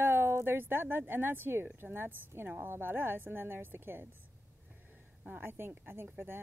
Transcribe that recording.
So there's that, and that's huge, and that's, you know, all about us. And then there's the kids. I think for them.